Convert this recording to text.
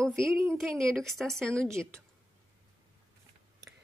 Ouvir e entender o que está sendo dito.